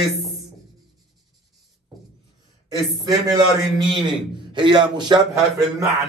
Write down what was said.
Is similar in meaning، هي مشابهة في المعنى.